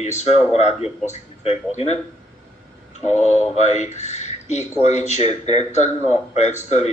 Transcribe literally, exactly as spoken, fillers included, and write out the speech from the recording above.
Je sve ovo radio poslednje dve godine, ovaj, i koji će detaljno predstaviti.